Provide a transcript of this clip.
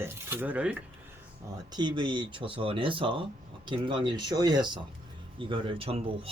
그거를 TV 조선에서 김광일 쇼에서 이거를 전부.